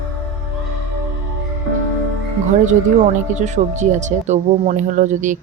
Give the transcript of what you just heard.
ঘরে যদিও অনেক কিছু সবজি আছে, তবুও মনে হলো যদি।